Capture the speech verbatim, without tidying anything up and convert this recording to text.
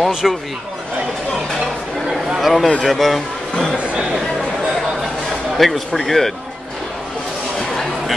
Bon Jovi. I don't know, Jumbo. I think it was pretty good.